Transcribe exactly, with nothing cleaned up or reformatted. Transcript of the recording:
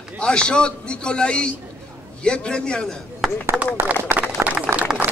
Աշոտ Նիկոլայի Եփրեմյանը։